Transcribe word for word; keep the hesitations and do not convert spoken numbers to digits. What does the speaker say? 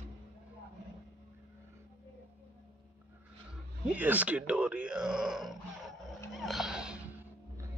ये इसकी डोरियाँ।